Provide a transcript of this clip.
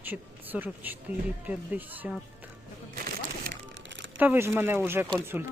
44,50. Та ви ж мене вже консультуєте.